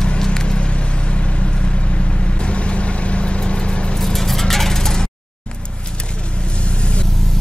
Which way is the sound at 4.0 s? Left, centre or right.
Centre.